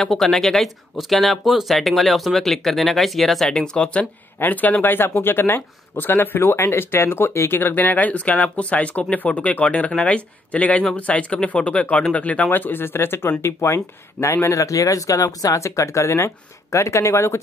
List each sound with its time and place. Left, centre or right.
0.0 s speech: centre; by 17.4 s left